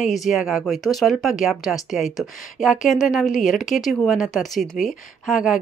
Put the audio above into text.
ಈಸಿಯಾಗಿ ಆಗೋಯ್ತು. ಸ್ವಲ್ಪ ಗ್ಯಾಪ್ ಜಾಸ್ತಿ ಆಯಿತು, ಯಾಕೆ ಅಂದರೆ ನಾವಿಲ್ಲಿ 2 kg ಹೂವನ್ನು ತರಿಸಿದ್ವಿ. ಹಾಗಾಗಿ.